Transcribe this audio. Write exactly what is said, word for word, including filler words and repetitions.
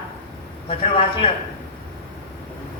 पत्र वाचलं.